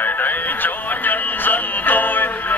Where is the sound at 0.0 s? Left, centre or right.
Left.